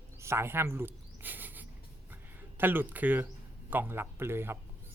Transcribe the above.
สายห้ามหลุด ถ้าหลุดคือกล่องหลับไปเลยครับ